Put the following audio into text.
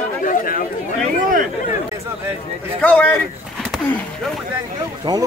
Let's go, Eddie. Don't look.